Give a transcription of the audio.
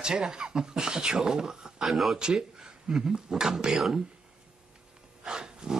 Yo, anoche, un campeón.